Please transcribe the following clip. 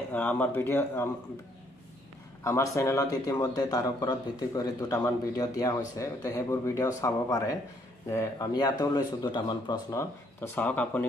আমাৰ চেনেলত ইতিমধ্যে তাৰ ওপৰত ভিত্তি কৰি দুটামান ভিডিঅ' দিয়া হৈছে, তো সেইবোৰ ভিডিঅ' চাব পাৰে। যে আমি ইয়াতেও লৈছোঁ দুটামান প্ৰশ্ন, তো চাওক আপুনি।